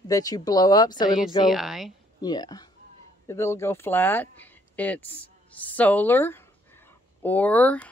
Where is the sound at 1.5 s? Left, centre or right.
Centre.